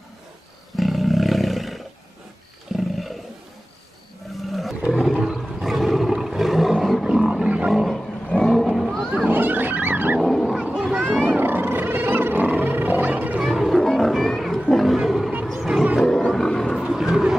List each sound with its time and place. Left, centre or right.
0.7 s roar: centre
4.4 s roar: centre
7.7 s roaring cats: centre
8.4 s vehicle: centre
9.3 s wild animals: right
10.2 s wild animals: centre
10.8 s a sound: centre
11.2 s wild animals: right
13.4 s wild animals: centre
15.0 s roaring cats: centre
16.3 s roaring cats: centre
16.8 s a sound: centre